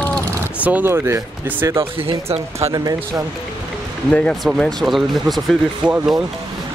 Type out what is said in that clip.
So Leute, ihr seht auch hier hinten keine Menschen, nirgendwo Menschen, also nicht mehr so viel wie vor, lol.